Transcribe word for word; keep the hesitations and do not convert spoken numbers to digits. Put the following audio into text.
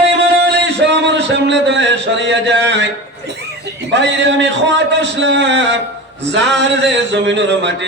সুলাইমান আলাইহিস সালামের সামনে তলে সরিয়া যায়। বাইরে আমি খোয়াত আসলাম, যার যে জমিনের মাটি।